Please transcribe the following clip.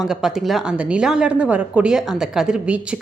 பார்த்தீங்களா, அந்த நிலாலேருந்து வரக்கூடிய அந்த கதிர்வீச்சு.